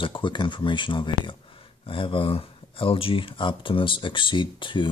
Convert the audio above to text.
A quick informational video. I have a LG Optimus Exceed 2.